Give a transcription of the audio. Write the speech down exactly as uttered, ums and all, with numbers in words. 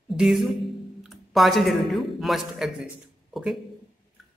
These partial derivative must exist. Okay.